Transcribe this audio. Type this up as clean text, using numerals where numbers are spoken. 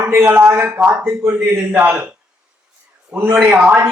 ஆண்டுகளாக காத்து கொண்டிருந்தாலும் உன்னுடைய ஆதி.